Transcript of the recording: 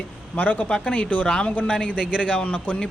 మరొక పక్కన ఇటు రామగుండానికి దగ్గరగా ఉన్న కొన్ని